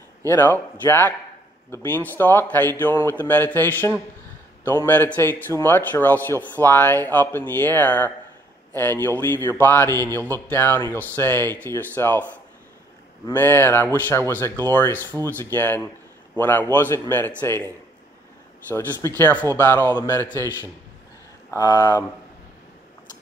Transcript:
You know, Jack, the Beanstalk, how you doing with the meditation? Don't meditate too much or else you'll fly up in the air and you'll leave your body and you'll look down and you'll say to yourself, man, I wish I was at Glorious Foods again when I wasn't meditating. So just be careful about all the meditation.